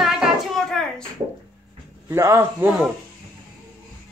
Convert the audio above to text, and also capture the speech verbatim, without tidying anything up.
I got two more turns. Nuh-uh, one more.